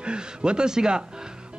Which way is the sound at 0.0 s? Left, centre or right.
Right.